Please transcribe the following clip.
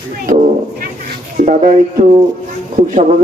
তো দাদার একটু খুব স্বাভাবিক।